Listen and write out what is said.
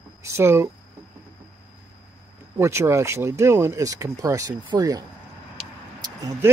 So what you're actually doing is compressing Freon. Now